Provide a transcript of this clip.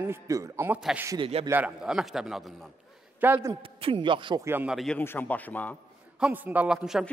Deyil, amma təşkil eləyə bilərəm də məktəbin adından. Gəldim, bütün yaxşı oxuyanları yığmışam başıma. Hamısını da anlatmışam ki,